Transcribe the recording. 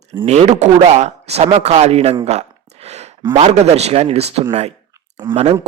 నేడు కూడా సమకాలీనంగా మార్గదర్శిగా నిలుస్తున్నాయి. మనం.